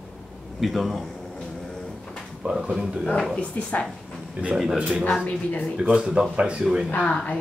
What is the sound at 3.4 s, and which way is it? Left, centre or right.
Speech, left.